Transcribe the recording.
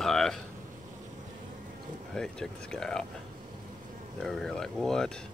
Hive. Oh, hey, check this guy out. They're over here like, what?